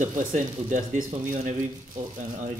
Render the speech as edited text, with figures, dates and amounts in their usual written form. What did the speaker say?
The person who does this for me on a